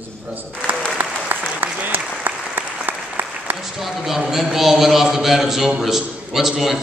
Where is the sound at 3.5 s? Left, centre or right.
Centre.